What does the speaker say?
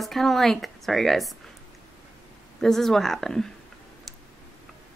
It's kind of like, sorry guys, this is what happened.